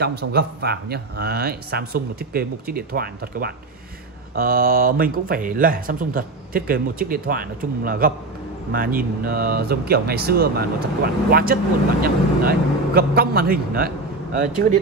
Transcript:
Trong xong gập vào nhá. Đấy, Samsung nó thiết kế một chiếc điện thoại thật các bạn. Mình cũng phải lể Samsung thật, thiết kế một chiếc điện thoại nói chung là gập mà nhìn giống kiểu ngày xưa mà nó thật các bạn, quá chất luôn các bạn nhá. Đấy, gập cong màn hình đấy. Chứ điện.